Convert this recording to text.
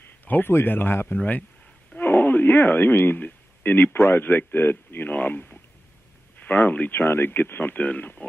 Hopefully that'll happen, right? Oh, yeah. I mean, any project that, you know, I'm finally trying to get something.